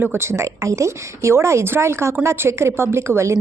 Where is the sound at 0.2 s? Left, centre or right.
Right.